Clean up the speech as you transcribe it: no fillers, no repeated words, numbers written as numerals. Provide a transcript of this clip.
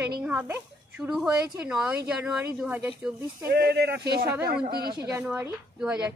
Training হবে। শুরু হয়েছে 9 জানুয়ারি 2024 থেকে, শেষ হবে 29শে জানুয়ারি 2000।